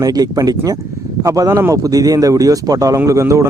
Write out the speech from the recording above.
Click பண்ணிக்கங்க. அப்போ தான் நம்ம புதிதே இந்த வீடியோஸ் போட்டாலும் உங்களுக்கு வந்து.